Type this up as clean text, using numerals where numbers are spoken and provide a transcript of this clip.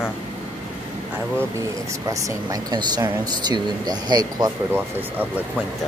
I will be expressing my concerns to the head corporate office of LaQuinta.